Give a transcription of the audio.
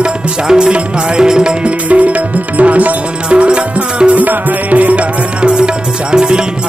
चांदी आएगी, ना सोना काम आएगा ना चांदी।